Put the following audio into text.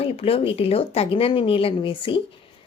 ఇప్పుడు వీటిలో తగినన్ని నీళ్ళను వేసి